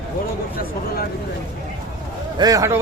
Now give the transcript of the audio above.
এই হাঁটো।